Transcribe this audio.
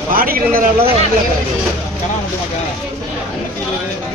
பாடிக்கிட்டு இருந்தனால தான் வரல.